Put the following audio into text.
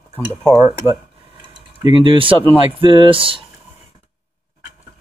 Comes apart, but you can do something like this.